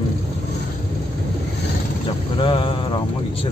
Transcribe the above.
Jakra rama ge·sa.